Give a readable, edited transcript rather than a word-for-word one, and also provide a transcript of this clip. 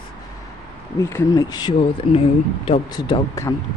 We can make sure that no dog-to-dog